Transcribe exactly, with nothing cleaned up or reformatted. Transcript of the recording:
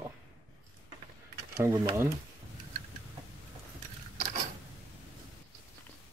Fangen wir mal an.